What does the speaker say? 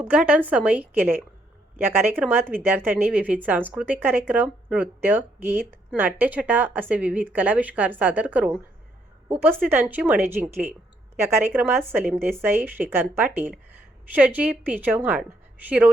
उद्घाटन समयी केले. या कार्यक्रमात विद्यार्थ्यांनी विविध सांस्कृतिक कार्यक्रम, नृत्य, गीत, नाट्यछटा असे विविध कलाविष्कार सादर करून उपस्थितांची मने जिंकली. या कार्यक्रमात सलीम देसाई, श्रीकांत पाटील, शजी पी चव्हाण, शिरो.